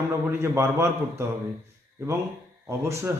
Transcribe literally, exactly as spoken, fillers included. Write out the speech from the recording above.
আমরা বলি যে বারবার পড়তে হবে এবং অবশ্যই।